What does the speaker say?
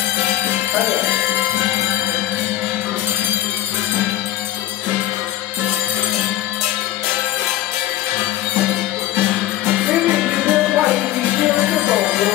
开始。